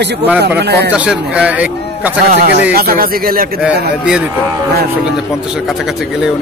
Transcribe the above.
মানে 50-এর কাছাকাছি গেলে দিয়ে দিতেন। শুনলেন যে 50-এর কাছাকাছি গেলে।